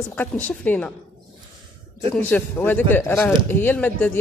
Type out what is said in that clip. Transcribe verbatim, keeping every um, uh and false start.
تبقى تنشف لينا، تتنشف، وهذيك راه هي المادة ديال.